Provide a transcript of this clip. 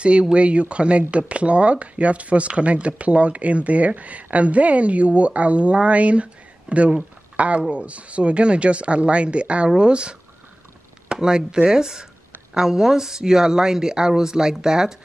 See where you connect the plug. You have to first connect the plug in there, and then you will align the arrows. So we're going to just align the arrows like this, and once you align the arrows like that,